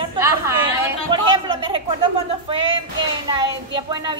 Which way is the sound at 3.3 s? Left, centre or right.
Centre.